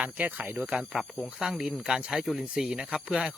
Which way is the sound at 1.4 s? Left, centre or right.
Centre.